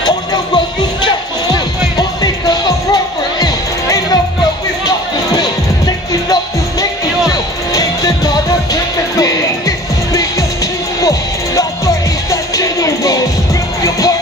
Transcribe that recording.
On the road you snatch still, only 'cause I'm proper ill. In the flow we pop the pill, taking up to make you chill. Ain't another criminal. Get big peaceful, that's our east that general. Rip your part.